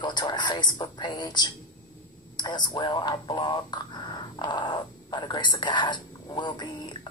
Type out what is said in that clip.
Go to our Facebook page as well. Our blog, by the grace of God, will be